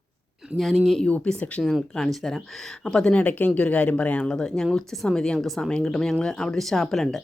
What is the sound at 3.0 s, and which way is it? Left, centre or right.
Speech, left.